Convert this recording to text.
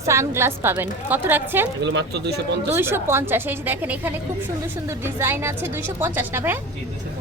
Sunglass পাবেন। কত রাখছেন? এগুলো মাত্র 250। 250। এই যে দেখেন, এখানে খুব সুন্দর সুন্দর ডিজাইন আছে। 250 না ভাই? জি, 250।